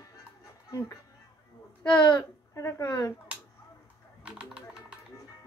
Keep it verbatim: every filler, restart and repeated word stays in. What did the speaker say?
Good. Good.